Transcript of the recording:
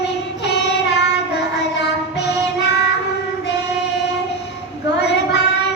مٹھے راگ الاپے نہ ہوندے۔ گربانی۔